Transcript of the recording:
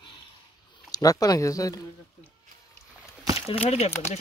রাখবা নাকি এটা? ছেড়ে দে একবার।